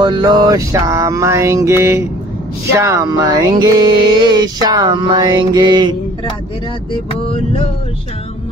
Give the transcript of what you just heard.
बोलो श्याम आएंगे, श्याम आएंगे, श्याम आएंगे। राधे राधे बोलो श्याम।